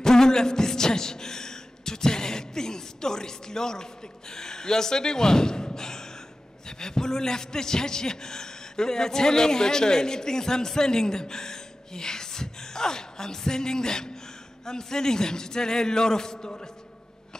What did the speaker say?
People who left this church to tell her things, stories, lot of things. You are sending what? The people who left the church here, they are telling People who left the church. her many things. I'm sending them. Yes, I'm sending them. I'm sending them to tell her a lot of stories.